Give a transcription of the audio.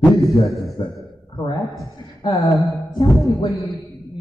The Jackson State. Correct. Tell me what you